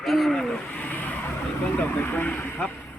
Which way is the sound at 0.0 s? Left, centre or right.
Centre.